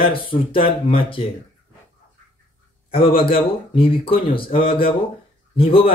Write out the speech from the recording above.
Sultan Makenga. Aba bagabo ni ibikonyozi, aba bagabo nibo.